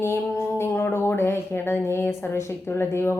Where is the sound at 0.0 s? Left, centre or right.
Left.